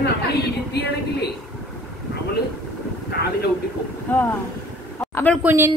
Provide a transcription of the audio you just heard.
നമ്മൾ ഇരുത്തിയാണെങ്കിലേ അവള് കാല് ചവിട്ടി പോകും. അപ്പോൾ കുഞ്ഞിന്റെ.